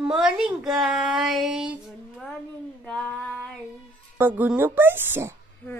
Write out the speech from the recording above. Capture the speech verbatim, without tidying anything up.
Morning guys. Good morning guys. ঘুমো পাইছে?